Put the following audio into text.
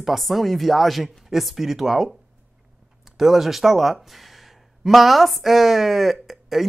Em viagem espiritual. Então ela já está lá. Mas é